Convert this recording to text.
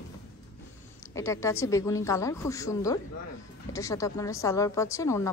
এটা একটা আছে বেগুনি কালার, খুব সুন্দর। এটার সাথে আপনারা সালোয়ার পাচ্ছেন, ওড়না।